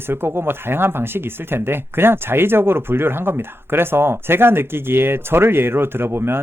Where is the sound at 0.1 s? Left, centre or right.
Right.